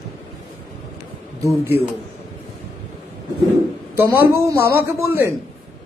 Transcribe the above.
দুর্গেয়। তমালবাবু মামাকে বললেন,